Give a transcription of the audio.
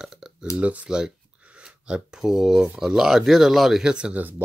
It looks like I pulled a lot. I did a lot of hits in this box.